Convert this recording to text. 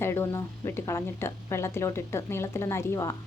സൈഡും ഒന്ന് വെട്ടിക്കളഞ്ഞിട്ട് വെള്ളത്തിലോട്ടിട്ട് നീളത്തിലൊന്ന് അരിയുക.